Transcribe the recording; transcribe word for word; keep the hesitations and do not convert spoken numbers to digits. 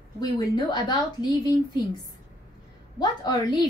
We will know about living things. What are living